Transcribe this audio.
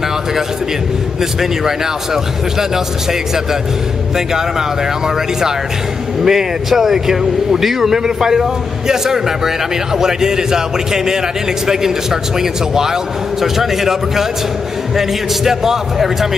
Now to be in this venue right now, so there's nothing else to say except that thank God I'm out of there. I'm already tired. Man, do you remember the fight at all? Yes, I remember it. I mean, what I did is when he came in, I didn't expect him to start swinging so wild, so I was trying to hit uppercuts, and he would step off every time he